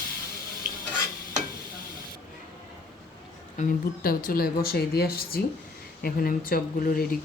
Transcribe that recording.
আমি বুটটাও চুলায় বসাই দিয়ে আসছি। এখন আমি চপগুলো রেডি।